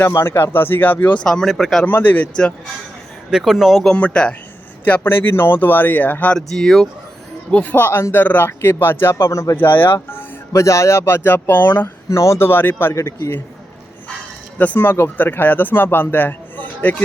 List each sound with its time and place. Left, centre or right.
0.0 s speech: left
1.2 s speech: centre
1.8 s a man's voice: left
3.2 s speech: centre
3.9 s speech: centre
5.0 s a man's voice: left
6.3 s speech: centre
7.5 s a man's voice: left
9.6 s a man's voice: left
10.5 s speech: left
12.0 s speech: left
12.9 s a man's voice: left
14.8 s a man's voice: left